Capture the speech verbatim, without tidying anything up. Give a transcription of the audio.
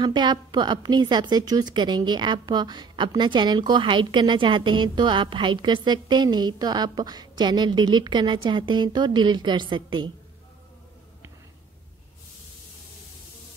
यहाँ पे आप अपने हिसाब से चूज करेंगे। आप अपना चैनल को हाइड करना चाहते हैं तो आप हाइड कर सकते हैं, नहीं तो आप चैनल डिलीट करना चाहते हैं तो डिलीट कर सकते हैं।